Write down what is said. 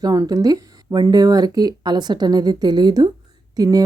ఉంటుంది. వండేవారికి అలసట అనేది తెలియదు, తినే.